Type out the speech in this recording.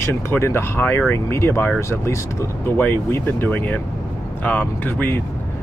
Put into hiring media buyers, at least the way we've been doing it, because we